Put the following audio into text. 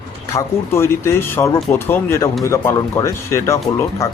ঠাকুর তৈরিতে সর্বপ্রথম যেটা ভূমিকা পালন করে সেটা হলো।